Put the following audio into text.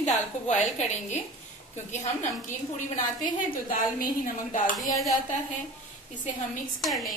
दाल को बॉयल करेंगे, क्योंकि हम नमकीन पूरी बनाते हैं तो दाल में ही नमक डाल दिया जाता है। इसे हम मिक्स कर लेंगे।